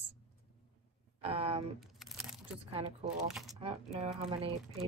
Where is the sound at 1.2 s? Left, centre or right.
Centre.